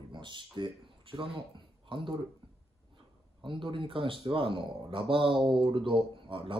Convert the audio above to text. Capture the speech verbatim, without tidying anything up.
まして、こちらのハンドル。ハンドルに関しては、あの、ラバーオールド、あ、ラ